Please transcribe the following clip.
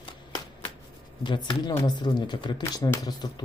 Для цивільного населення, для критичної інфраструктури.